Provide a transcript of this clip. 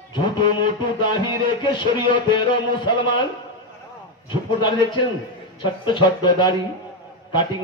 ঝুটু মুটু দাড়ি রেখে শরীয়তের মুসলমান। ঝুটপুর দাড়ি দেখছেন, ছোট্ট ছোট্ট দাড়ি, কাটিং।